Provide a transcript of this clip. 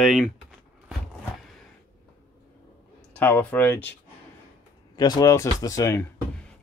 Same. Tower fridge. Guess what else is the same?